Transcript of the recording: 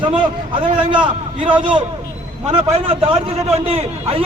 అదేవిధంగా ఈరోజు మన పైన దాడి చేసేటువంటి.